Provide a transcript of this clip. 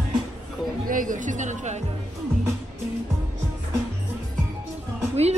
Cool. There you go. She's gonna try it. We